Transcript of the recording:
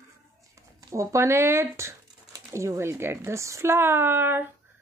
Open it. You will get this flower.